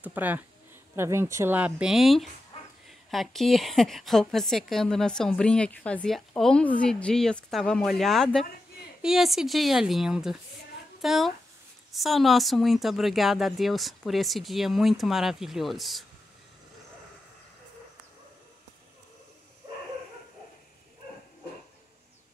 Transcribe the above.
Para ventilar bem. Aqui, roupa secando na sombrinha que fazia 11 dias que estava molhada. E esse dia lindo. Então, só nosso muito obrigada a Deus por esse dia muito maravilhoso.